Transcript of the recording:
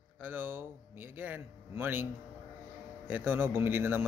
Hello, me again. Good morning. Eto no, bumili na naman.